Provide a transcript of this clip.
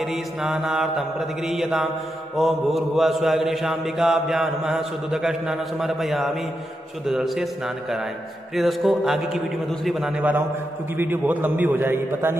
स्नानार्थं प्रतिगृह्यताम्। ओम भूर्भुवः स्वः गणेशाम्बिकाभ्यां नमः। शुद्धोदक स्नानं समर्पयामि। शुद्ध जल से स्नान कराएं। प्रिय दर्शकों, आगे की वीडियो में दूसरी बनाने वाला हूं क्योंकि वीडियो बहुत लंबी हो जाएगी, पता नहीं।